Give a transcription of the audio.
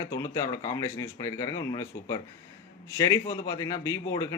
96ஓட combination use பண்ணியிருக்காருங்க. உண்மையிலே super. Sharif வந்து பார்த்தீங்கன்னா பி போர்டுக்கு.